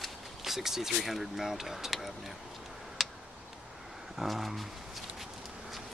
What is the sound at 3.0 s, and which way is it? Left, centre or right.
Tick, centre.